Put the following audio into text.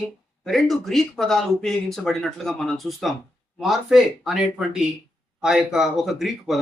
రెండు గ్రీక్ పదాలు ఉపయోగించబడినట్లుగా మనం చూస్తాం. మార్ఫే అనేటువంటి ఆ యొక్క ఒక గ్రీక్ పదం.